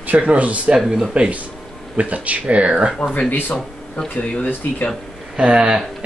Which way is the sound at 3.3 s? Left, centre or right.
Left.